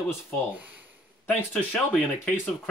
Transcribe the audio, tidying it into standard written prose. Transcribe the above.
It was full. Thanks to Shelby and a case of